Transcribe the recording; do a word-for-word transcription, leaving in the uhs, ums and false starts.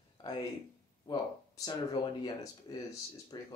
I, well, Centerville, Indiana is, is, is pretty close.